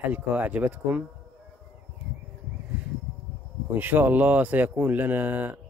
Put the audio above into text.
الحلقة أعجبتكم، وإن شاء الله سيكون لنا.